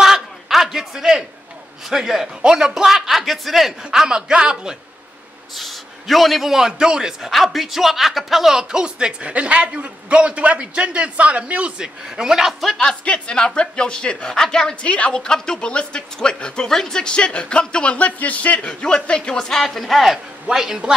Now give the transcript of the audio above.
I gets it in. Yeah. On the block, I gets it in. I'm a goblin. You don't even want to do this. I'll beat you up acapella acoustics and have you going through every gender inside of music. And when I flip, I skits and I rip your shit. I guaranteed I will come through ballistics quick. Forensic shit, come through and lift your shit. You would think it was half and half, white and black.